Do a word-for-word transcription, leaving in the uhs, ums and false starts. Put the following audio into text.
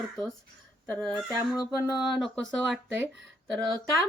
करतोच, तर त्यामुळं पण नकोसं वाटतंय. तर काम.